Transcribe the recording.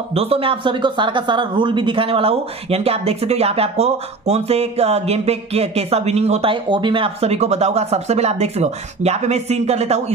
दोस्तों मैं आप सभी को सारा का सारा रूल भी दिखाने वाला हूँ, यानी कि आप देख सकते हो यहाँ पे आपको कौन से गेम पे कैसा विनिंग होता है वो भी मैं आप सभी को बताऊंगा। सबसे पहले आप देख सकते हो यहाँ पे मैं सीन कर लेता हूँ।